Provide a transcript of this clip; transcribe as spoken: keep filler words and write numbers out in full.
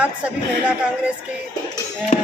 आज सभी महिला कांग्रेस की।